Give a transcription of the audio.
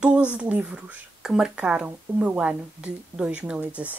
12 livros que marcaram o meu ano de 2017.